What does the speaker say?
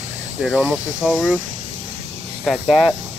Did almost this whole roof. Got that.